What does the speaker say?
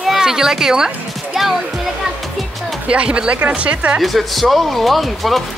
Zit je lekker, jongen? Ja, ik ben lekker aan het zitten. Ja, je bent lekker aan het zitten. Je zit zo lang vanaf.